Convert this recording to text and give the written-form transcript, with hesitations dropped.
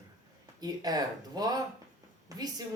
І R2 18.